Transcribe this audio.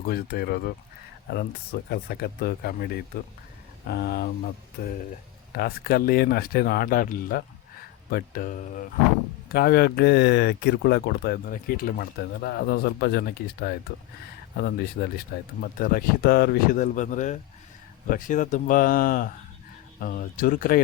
ಜೊತೆ ಇರೋದು, ಅದಂತೂ ಸಖತ್ ಸಖತ್ತು ಕಾಮಿಡಿ ಇತ್ತು. ಮತ್ತು ಟಾಸ್ಕಲ್ಲಿ ಏನು ಅಷ್ಟೇನು ಆಟ ಆಡಲಿಲ್ಲ. ಬಟ್ ಕಾವ್ಯಗೆ ಕಿರುಕುಳ ಕೊಡ್ತಾಯಿದ್ದಾರೆ, ಕೀಟ್ಲೆ ಮಾಡ್ತಾಯಿದ್ದಾರೆ, ಅದೊಂದು ಸ್ವಲ್ಪ ಜನಕ್ಕೆ ಇಷ್ಟ ಆಯಿತು. ಅದೊಂದು ವಿಷಯದಲ್ಲಿ ಇಷ್ಟ ಆಯಿತು. ಮತ್ತು ರಕ್ಷಿತಾ ಅವ್ರ ವಿಷಯದಲ್ಲಿ ಬಂದರೆ, ರಕ್ಷಿತಾ ತುಂಬ ಚುರುಕಾಗಿ.